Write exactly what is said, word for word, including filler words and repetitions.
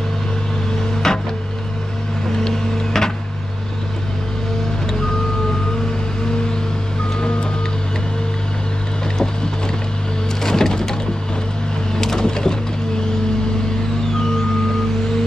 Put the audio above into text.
(no speech)